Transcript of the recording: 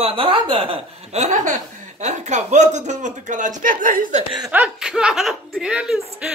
Nada? Acabou todo mundo caladinho. A cara deles!